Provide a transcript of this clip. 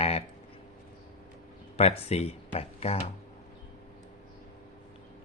8 84 89